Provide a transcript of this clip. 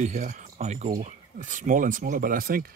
Here I go smaller and smaller, but I think